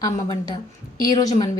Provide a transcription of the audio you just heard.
అమ్మ వంట. ఈరోజు మన